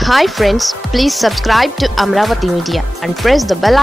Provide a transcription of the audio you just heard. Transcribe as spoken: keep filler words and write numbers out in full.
Hi friends, please subscribe to Amravati Media and press the bell.